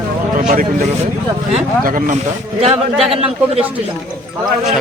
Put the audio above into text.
আপনার বাড়ি কোন জায়গাতে? হ্যাঁ। জায়গার নামটা? জায়গার নাম কবির স্টেশন।